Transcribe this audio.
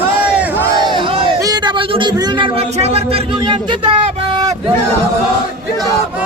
PWD Field and Workshop Worker Union जिंदाबाद।